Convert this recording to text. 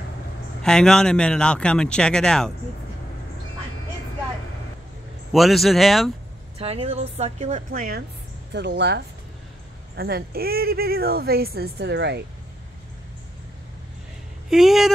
Hang on a minute, I'll come and check it out. It's got... What does it have? Tiny little succulent plants to the left, and then itty bitty little vases to the right. Itty